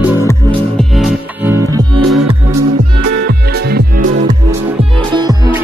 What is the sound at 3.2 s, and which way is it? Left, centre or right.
Music, right.